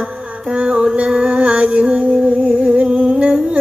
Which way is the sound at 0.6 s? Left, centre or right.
Right.